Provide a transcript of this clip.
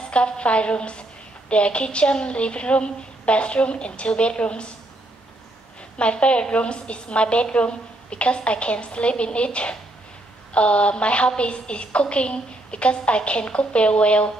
Got 5 rooms. There are kitchen, living room, bathroom, and 2 bedrooms. My favorite room is my bedroom because I can sleep in it. My hobby is cooking because I can cook very well.